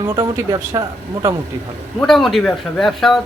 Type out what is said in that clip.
মোটামুটি ব্যবসা মোটামুটি ভালো। মোটামুটি ব্যবসা।